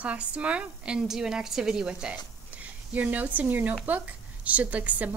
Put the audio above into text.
Class tomorrow and do an activity with it. Your notes in your notebook should look similar.